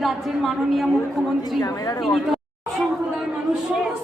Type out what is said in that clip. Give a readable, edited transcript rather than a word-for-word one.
রাজ্যের মাননীয় মুখ্যমন্ত্রী, তিনি তো সম্প্রদায়ের মানুষ, সমস্ত।